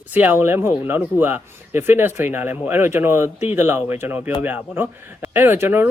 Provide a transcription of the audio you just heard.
ဆရာဝန်လည်းမဟုတ်ဘူး၊နောက်တစ်ခုက fitness trainer လည်းမဟုတ်။အဲ့တော့ကျွန်တော်သိသလောက်ပဲကျွန်တော်ပြောပြပါပေါ့နော်အဲ့တော့ကျွန်တော်